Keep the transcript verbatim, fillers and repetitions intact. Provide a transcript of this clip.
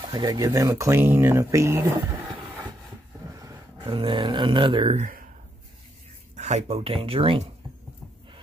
I gotta give them a clean and a feed. And then another hypo tangerine.